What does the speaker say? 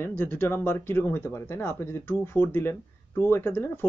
যে দুটো নাম্বার কীরকম হতে পারে, তাই না? আপনি যদি 2 4 দিলেন, 2 একটা দিলেন, 4।